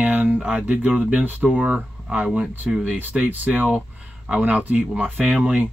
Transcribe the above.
And I did go to the bin store. I went to the estate sale. I went out to eat with my family.